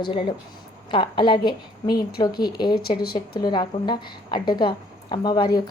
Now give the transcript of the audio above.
రోజులలో. అలాగే మీ ఇంట్లోకి ఏ చెడు శక్తులు రాకుండా అడ్డుగా అమ్మవారి యొక్క.